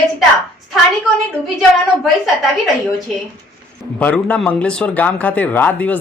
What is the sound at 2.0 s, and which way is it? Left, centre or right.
Speech, centre.